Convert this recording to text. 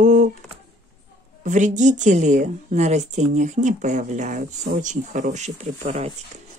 То вредители на растениях не появляются. Очень хороший препаратик.